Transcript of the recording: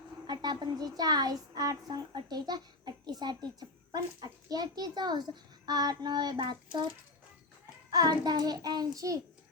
8 पंचे 40, 8 संग 48, 8 साठी 56, 8 8 64, 8 9 72, 8 10 80.